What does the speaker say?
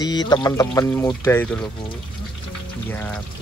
Teman-teman muda itu loh, Bu. Iya.